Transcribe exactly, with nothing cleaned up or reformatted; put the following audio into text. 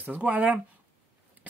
Squadra.